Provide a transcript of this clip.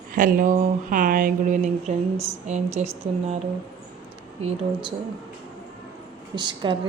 Hello, hi, good evening friends. ఏం చేస్తున్నారు? ఈరోజు ఫిష్ కర్రీ.